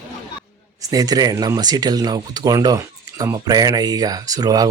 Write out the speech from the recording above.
ಸ್ನೇಹಿತರೆ, ನಮ್ಮ ಸೀಟಲ್ಲಿ ನಾವು ಕುತ್ಕೊಂಡು ನಮ್ಮ ಪ್ರಯಾಣ ಈಗ ಶುರುವಾಗ.